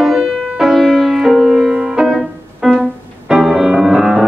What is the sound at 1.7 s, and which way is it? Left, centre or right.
Music, centre.